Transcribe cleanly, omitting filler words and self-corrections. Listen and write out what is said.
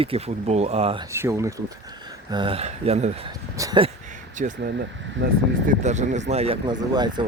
Тільки футбол, а ще у них тут, я не чесно, на свій стид навіть не знаю, як називається.